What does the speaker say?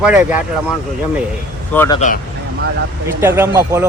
પડે કે આટલા માણસો જમે છે. 100%. અહીંયા માલ આપતો. ઇન્સ્ટાગ્રામમાં ફોલો.